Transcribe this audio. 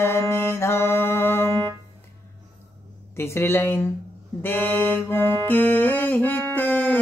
निधाम। तीसरी लाइन, देवों के हित।